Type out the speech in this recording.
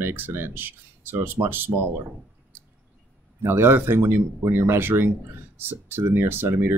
Makes an inch. So it's much smaller. Now the other thing when you're measuring to the nearest centimeter,